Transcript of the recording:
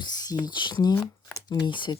Січні місяці.